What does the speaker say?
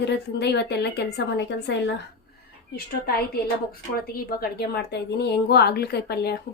ಇರೋದ್ರಿಂದ ಇವತ್ತೆಲ್ಲ ಕೆಲಸ, ಮನೆ ಕೆಲಸ ಎಲ್ಲ ಇಷ್ಟೊತ್ತಾಯ್ತು. ಎಲ್ಲ ಮುಗಿಸ್ಕೊಳತ್ತಿಗೆ ಇವಾಗ ಅಡುಗೆ ಮಾಡ್ತಾಯಿದ್ದೀನಿ. ಹೆಂಗೋ ಹಾಗಲಕಾಯಿ ಪಲ್ಯ.